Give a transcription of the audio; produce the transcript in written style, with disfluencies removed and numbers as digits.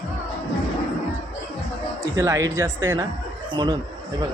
इथे लाईट जास्त आहे ना म्हणून. हे बघा.